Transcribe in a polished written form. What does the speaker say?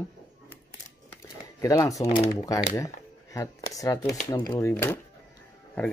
Kita langsung buka aja. 160.000. Harga.